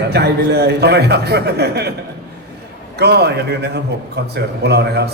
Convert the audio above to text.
ใจไปเลย ทำไมครับ ก็อย่าลืมนะครับผมคอนเสิร์ตของพวกเรานะครับ